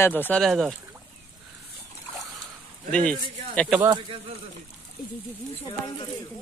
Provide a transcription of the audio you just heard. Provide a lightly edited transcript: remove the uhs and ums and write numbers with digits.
4000 4000। দেখি একটা বা।